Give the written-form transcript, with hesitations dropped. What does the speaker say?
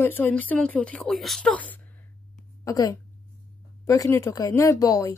Sorry, Mr. Monkey will take all your stuff. Okay. Breaking news, okay. No boy.